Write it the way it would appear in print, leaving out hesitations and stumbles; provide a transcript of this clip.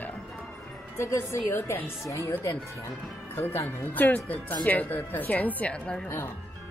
这个是有点咸，有点甜，口感很好。就是这个漳州的特产。甜咸的是吗？嗯。